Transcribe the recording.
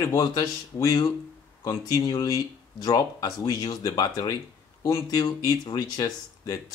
Voltage will continually drop as we use the battery until it reaches the